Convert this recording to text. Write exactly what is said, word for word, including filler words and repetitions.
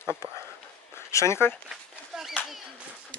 Опа. Що, Ніколай?